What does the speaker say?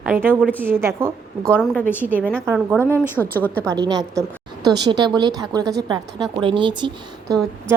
আর এটাও বলেছি যে দেখো গরমটা বেশি দেবে না, কারণ গরমে আমি সহ্য করতে পারি না একদম। তো সেটা বলে ঠাকুরের কাছে প্রার্থনা করে নিয়েছি। তো।